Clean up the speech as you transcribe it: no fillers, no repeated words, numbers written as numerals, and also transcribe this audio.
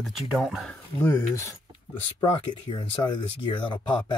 That you don't lose the sprocket here inside of this gear. That'll pop